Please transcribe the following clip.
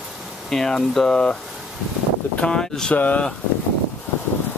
And the time is